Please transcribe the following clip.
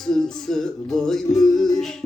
Sevdaymış.